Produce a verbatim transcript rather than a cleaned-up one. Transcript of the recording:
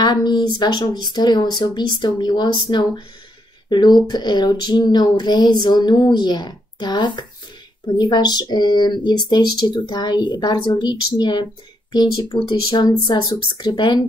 Z Waszą historią osobistą, miłosną lub rodzinną rezonuje, tak? Ponieważ y, jesteście tutaj bardzo licznie, pięć i pół tysiąca subskrybentów.